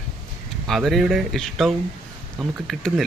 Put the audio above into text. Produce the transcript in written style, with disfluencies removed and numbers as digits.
അവരുടെ ഇഷ്ടവും നമുക്ക് കിട്ടുന്നില്ല.